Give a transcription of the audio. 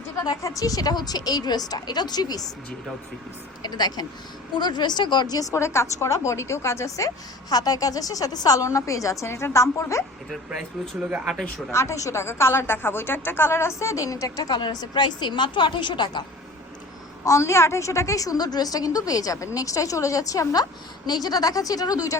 যেটা দেখাচ্ছি সেটা হচ্ছে এই ড্রেসটা, এটাও থ্রি পিস। জি, এটাও থ্রি পিস। এটা দেখেন, পুরো ড্রেসটা গর্জিয়াস করে কাজ করা, বডিতেও কাজ আছে, হাতায় কাজ আছে, সাথে সালোয়ার পেয়ে যাচ্ছেন। এটার দাম পড়বে? এটার প্রাইস পড়েছিল 2800 টাকা। 2800 টাকা। কালার দেখাবো, এটা একটা কালার আছে, দেন এটা একটা কালার আছে। প্রাইস সেম, মাত্র 2800 টাকা। অনলি 2800 টাকায় সুন্দর ড্রেসটা কিন্তু পেয়ে যাবেন। নেক্সটটাই চলে যাচ্ছি আমরা। নেক্সট যেটা দেখাচ্ছি, এটারও দুইটা।